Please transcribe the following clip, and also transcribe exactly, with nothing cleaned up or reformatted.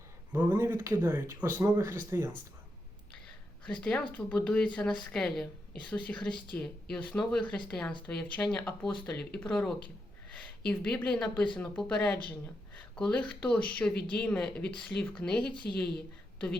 Бо вони відкидають основи християнства. Християнство будується на скелі, Ісусі Христі, і основою християнства є вчення апостолів і пророків. І в Біблії написано попередження: коли хто що відійме від слів книги цієї, то